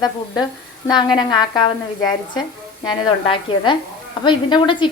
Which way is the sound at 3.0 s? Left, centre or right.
Centre.